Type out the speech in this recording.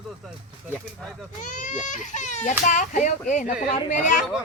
येता खयो ए नको मारू मेल्या.